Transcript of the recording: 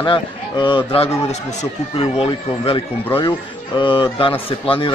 Drago mi je da smo se okupili u ovolikom velikom broju. Danas se planira